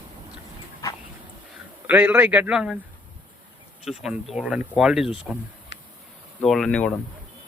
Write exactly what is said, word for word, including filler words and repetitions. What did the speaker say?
రే రే గడ్డిలో చూసుకోండి దూడలన్నీ క్వాలిటీ చూసుకోండి దూడలన్నీ కూడా.